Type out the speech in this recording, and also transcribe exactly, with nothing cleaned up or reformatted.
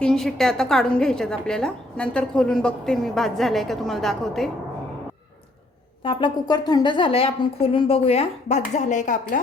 तीन शिट्ट्या आता काढून घ्यायच्यात आपल्याला. नंतर खोलून बघते मी भात झालाय का, तुम्हाला दाखवते. तर आपला कुकर थंड झालाय, आपण खोलून बघूया भात झालाय का आपला.